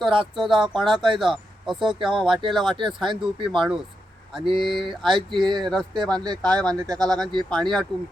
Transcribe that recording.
तो रातचो जावं कोणाकय जावं असो केव्हा वाटेला वाटेर सायन दिवपी माणूस. आनी आयज जे रस्ते बांदले काय बांदले तेका लागून जी पाणया.